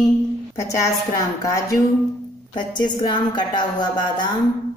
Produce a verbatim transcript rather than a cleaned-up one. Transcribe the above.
पचास ग्राम काजू, पच्चीस ग्राम कटा हुआ बादाम।